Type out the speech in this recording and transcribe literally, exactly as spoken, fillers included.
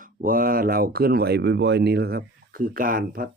ว่าเราเคลื่อนไหวบ่อยๆนี้แหละครับ คือการพัฒ